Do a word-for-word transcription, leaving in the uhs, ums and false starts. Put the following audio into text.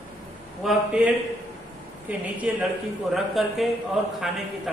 वह पेड़ के नीचे लड़की को रख करके और खाने की।